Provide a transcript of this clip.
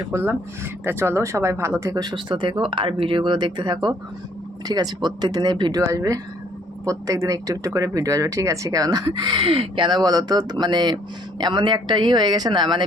পড়লাম। তা চলো সবাই ভালো থেকো, সুস্থ থেকো, আর ভিডিওগুলো দেখতে থাকো, ঠিক আছে? প্রত্যেক দিনের ভিডিও আসবে, প্রত্যেক দিন একটু একটু করে ভিডিও আসবে, ঠিক আছে? কেন বলো তো, মানে এমনই একটা হয়ে গেছে না, মানে।